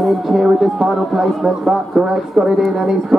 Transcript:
Inch here with this final placement, but Greg's got it in and he's